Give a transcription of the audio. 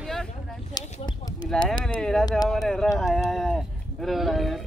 La Emily, mira, se va a poner roja, ya, ya. Pero la